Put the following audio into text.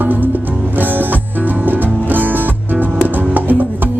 Everything.